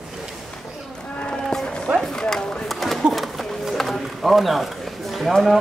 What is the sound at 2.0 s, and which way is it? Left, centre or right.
Speech, centre.